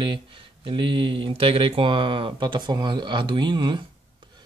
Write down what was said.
Ele integra aí com a plataforma Arduino, né?